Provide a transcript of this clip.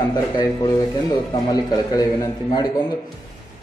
ಅಂತರ ಕಾಯ್ದುಕೊಳ್ಳಬೇಕೆಂದು ತಮ್ಮಲ್ಲಿ ಕಳಕಳಿ ವಿನಂತಿ ಮಾಡಿಕೊಂಡು.